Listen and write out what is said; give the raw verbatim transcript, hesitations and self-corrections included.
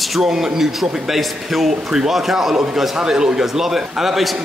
Strong nootropic based pill pre-workout. A lot of you guys have it, a lot of you guys love it. And that basically